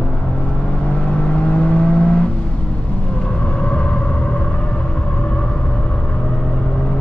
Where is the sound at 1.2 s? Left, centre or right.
Left.